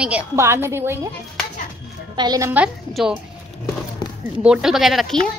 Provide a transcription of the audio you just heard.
बाद में भिगोएंगे। पहले नंबर जो बोतल वगैरह रखी है।